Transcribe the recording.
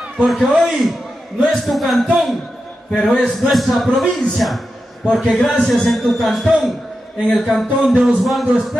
Porque hoy no es tu cantón, pero es nuestra provincia. Porque gracias en tu cantón, en el cantón de Oswaldo Estrada.